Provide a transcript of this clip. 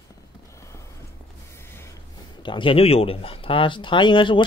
2天就幽灵了。它应该是我。